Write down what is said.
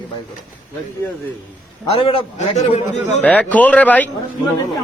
আরে বেটা, ব্যাগ খোল রে ভাই।